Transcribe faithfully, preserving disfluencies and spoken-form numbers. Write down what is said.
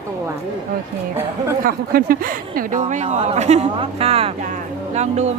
ตัว โอเค ขอบคุณ หนูดูไม่ออก ค่ะ ลองดู